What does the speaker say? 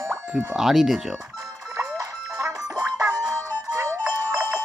그 말이 되죠.